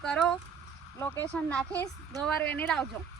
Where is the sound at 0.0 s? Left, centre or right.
Centre.